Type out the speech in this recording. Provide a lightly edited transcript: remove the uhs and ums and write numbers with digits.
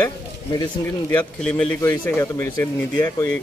Medicine দিয়াত খেলি মেলি কৰিছে, সিহঁতে মেডিচিন নিদিয়ে কৈ।